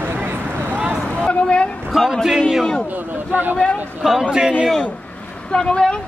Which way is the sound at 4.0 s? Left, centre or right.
Centre.